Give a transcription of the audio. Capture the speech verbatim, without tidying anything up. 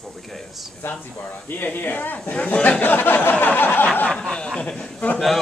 Not the case. Zanzibar. Here, here. No.